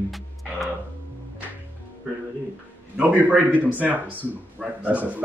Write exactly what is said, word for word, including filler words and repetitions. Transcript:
Uh, pretty much it. Don't be afraid to get them samples too, right? That's a